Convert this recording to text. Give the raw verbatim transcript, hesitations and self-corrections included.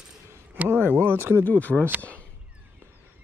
All right, well, that's gonna do it for us.